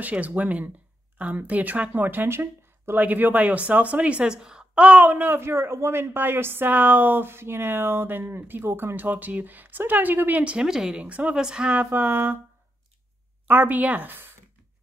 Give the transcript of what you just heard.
Especially as women, they attract more attention. But like if you're by yourself, somebody says, oh no, if you're a woman by yourself, you know, then people will come and talk to you. Sometimes you could be intimidating. Some of us have RBF.